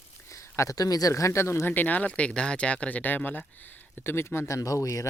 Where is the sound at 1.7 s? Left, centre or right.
Left.